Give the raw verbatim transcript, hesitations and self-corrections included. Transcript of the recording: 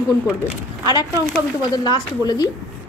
অঙ্কন করবে। আর একটা অঙ্ক আমি তোমাদের লাস্ট বলে দিই।